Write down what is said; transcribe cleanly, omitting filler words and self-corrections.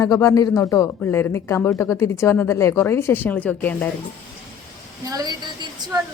ഒക്കെ പറഞ്ഞിരുന്നു കേട്ടോ. പിള്ളേർ നിൽക്കാൻ പോയിട്ടൊക്കെ തിരിച്ചു വന്നതല്ലേ, കുറേ വിശേഷങ്ങൾ ചോദിക്കേണ്ടായിരുന്നു. ഞങ്ങൾ വീട്ടിൽ തിരിച്ചു വന്നു.